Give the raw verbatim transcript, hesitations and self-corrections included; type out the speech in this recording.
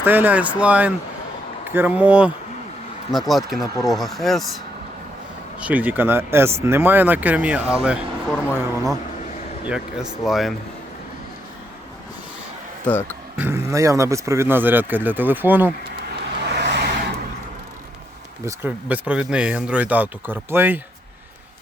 Стеля S-Line, кермо, накладки на порогах S. Шильдика на S немає на кермі, але формою воно як S-Line. Так, наявна безпровідна зарядка для телефону. Безкро- Безпровідний Android Auto CarPlay.